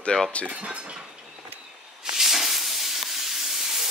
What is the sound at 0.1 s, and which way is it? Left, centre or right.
Speech, centre.